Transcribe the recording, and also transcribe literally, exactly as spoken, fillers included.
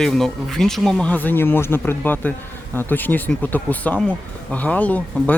Дивно, в іншому магазині можна придбати точнісіньку таку саму галу без.